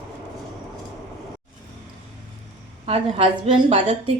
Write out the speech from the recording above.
আজ হাজব্যান্ড বাজার থেকে।